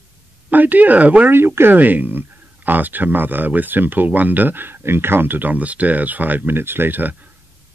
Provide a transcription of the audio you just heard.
"My dear, where are you going?" asked her mother with simple wonder, encountered on the stairs 5 minutes later.